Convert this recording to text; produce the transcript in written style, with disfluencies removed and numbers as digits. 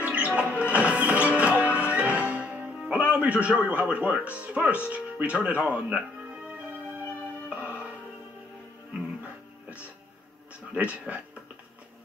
Allow me to show you how it works. First, we turn it on. That's not it.